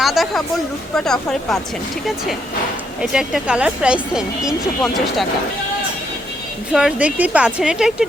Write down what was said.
দেখাবো লুটপাট অফারে পাচ্ছেন, ঠিক আছে? এটা একটা colour, price same 350 টাকা। ভিউয়ার্স দেখতেই পাচ্ছেন, এটা একটা।